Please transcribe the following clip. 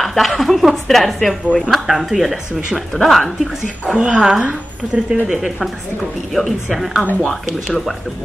A mostrarsi a voi. Ma tanto io adesso mi ci metto davanti, così qua potrete vedere il fantastico video insieme a moi, che invece lo guardo.